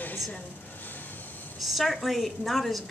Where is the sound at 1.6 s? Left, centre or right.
Centre.